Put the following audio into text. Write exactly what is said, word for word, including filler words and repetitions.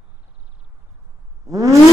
(no speech)